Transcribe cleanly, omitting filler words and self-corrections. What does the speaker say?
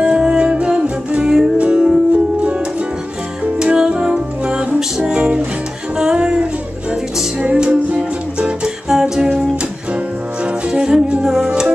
I remember you. You're the one who said I love you too. I do. Didn't you know?